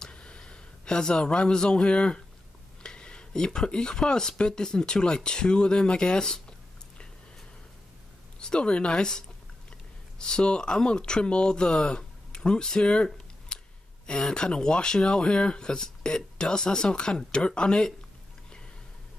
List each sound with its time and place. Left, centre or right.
0.0 s a sound: centre
2.8 s speech: centre
8.4 s speech: centre